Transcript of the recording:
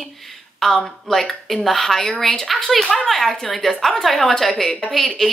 Like in the higher range. Actually, why am I acting like this? I'm gonna tell you how much I paid. I paid